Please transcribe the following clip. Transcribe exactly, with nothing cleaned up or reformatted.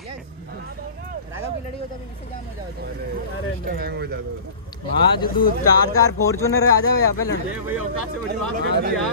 राघव की लड़ी हो तो अभी जाम हो जाओ। अरे हैंग हो जाता। आज तू चार चार फॉर्च्यूनर आ जाओ यहाँ पे लड़े। भाई औकात से बड़ी बात कर दी यार।